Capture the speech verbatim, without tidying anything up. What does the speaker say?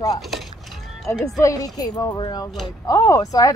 Truck. And this lady came over and I was like, oh, so I had